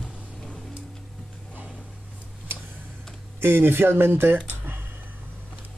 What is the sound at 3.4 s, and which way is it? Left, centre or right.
Speech, right.